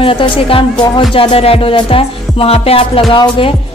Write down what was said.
हो जाता है, उसके कारण बहुत ज़्यादा रेड हो जाता है। वहाँ पे आप लगाओगे।